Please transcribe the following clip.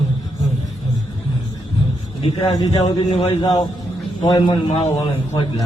દીકરા દીધા વગરની વહી જાઓ તોય મન માળ વાળાને ખોટ લાગે.